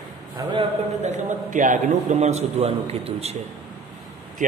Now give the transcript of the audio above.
હવે આપણને દાખલામાં ત્યાગનું પ્રમાણ શોધવાનું કીધું છે.